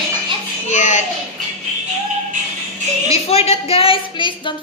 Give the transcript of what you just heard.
Yeah. Before that, guys, please don't